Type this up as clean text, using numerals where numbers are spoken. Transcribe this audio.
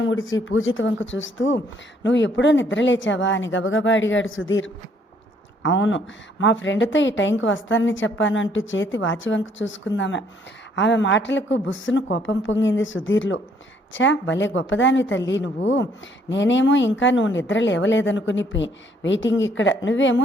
ముడిచి పూజిత వంక చూస్తూ, నువ్వు ఎప్పుడో నిద్రలేచావా అని గబగబా అడిగాడు సుధీర్. అవును, మా ఫ్రెండ్తో ఈ టైంకి వస్తానని చెప్పాను అంటూ చేతి వాచి వంక చూసుకుందామె. ఆమె మాటలకు బుస్సును కోపం పొంగింది సుధీర్లో. ఛా, భలే గొప్పదానివి తల్లి నువ్వు. నేనేమో ఇంకా నువ్వు నిద్ర లేవలేదనుకుని వెయిటింగ్ ఇక్కడ, నువ్వేమో.